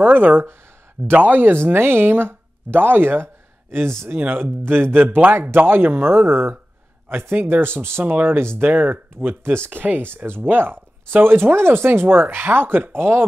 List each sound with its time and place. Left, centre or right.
0.0 s speech: right